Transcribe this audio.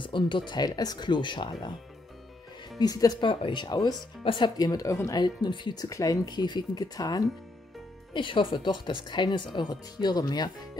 Das Unterteil als Kloschale. Wie sieht das bei euch aus? Was habt ihr mit euren alten und viel zu kleinen Käfigen getan? Ich hoffe doch, dass keines eurer Tiere mehr